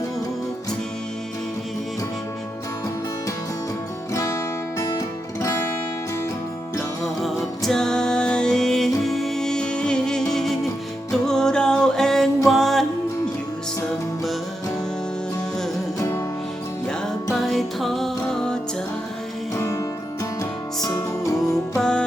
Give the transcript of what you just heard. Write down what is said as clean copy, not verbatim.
กที ปลอบใจ ตัวเราเองไว้อยู่เสมอ อย่าไปท้อใจ สู้ไป